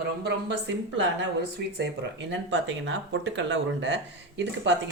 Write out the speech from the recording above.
ரொம்ப ரொம்ப சிம்பிளான ஒரு ஸ்வீட் செய்ய போகிறோம். என்னென்னு பார்த்தீங்கன்னா பொட்டுக்கடலை உருண்டை. இதுக்கு பார்த்தீங்கன்னா